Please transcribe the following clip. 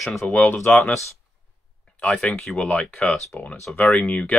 For World of Darkness, I think you will like Curseborne. It's a very new